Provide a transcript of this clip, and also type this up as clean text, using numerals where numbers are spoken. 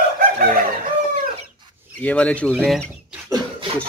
ये वाले चूज़े हैं। कुछ।